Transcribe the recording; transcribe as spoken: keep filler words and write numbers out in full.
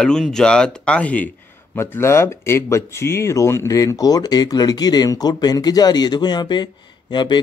घालून जात आहे। मतलब एक बच्ची रोन रेनकोट, एक लड़की रेनकोट पहन के जा रही है। देखो, यहाँ पे यहाँ पे।